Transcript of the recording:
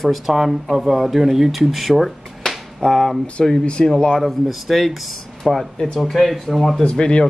First time of doing a YouTube short. So you'll be seeing a lot of mistakes, but it's okay because I want this video